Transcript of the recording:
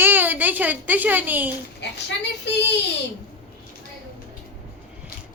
ওদের সত্য শুনি। অ্যাকশনের ফিল্ম।